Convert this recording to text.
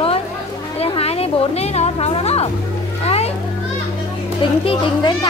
Rồi, đây hai này bốn này nó pháo đó nó. Đấy. Tính thì tính bên.